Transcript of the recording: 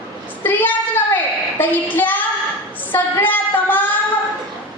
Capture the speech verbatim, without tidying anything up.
स्त्रियाच नव्हे तर इथल्या सगळ्या तमाम.